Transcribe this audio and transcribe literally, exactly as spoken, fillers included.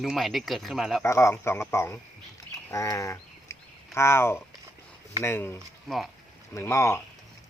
นูใหม่ได้เกิดขึ้นมาแล้ว ปลากระป๋องสองกระป๋อง อ่า ข้าวหนึ่ง หม้อ หนึ่งหม้อ